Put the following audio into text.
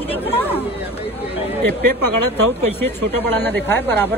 देखना। एपे पकड़त हो कैसे छोटा बड़ा ना दिखाए बराबर।